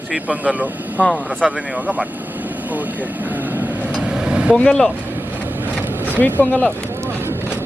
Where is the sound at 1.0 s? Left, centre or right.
Centre.